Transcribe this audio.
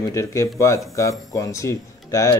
के बाद का कौन सी टायर।